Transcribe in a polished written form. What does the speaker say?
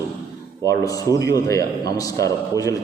వాళ్ళు సూర్యోదయ నమస్కార పూజలు.